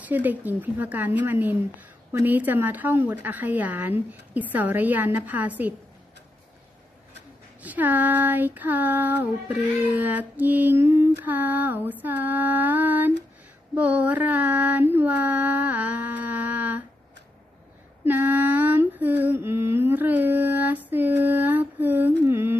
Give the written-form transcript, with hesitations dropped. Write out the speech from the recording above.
ชื่อเด็กหญิงพิมพการนิมนิน วันนี้จะมาท่องบทอาขยาน อิสรยานภาสิทธิ์ ชายข้าวเปลือกหญิงข้าวสาร โบราณว่า น้ำพึ่งเรือเสือพึ่ง